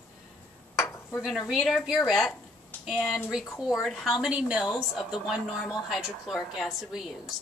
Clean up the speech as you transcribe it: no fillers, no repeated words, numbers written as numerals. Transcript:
We're going to read our burette and record how many mils of the 1 normal hydrochloric acid we used.